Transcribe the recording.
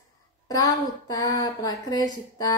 Para lutar, para acreditar.